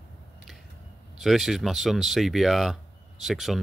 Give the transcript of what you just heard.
So this is my son's CBR600.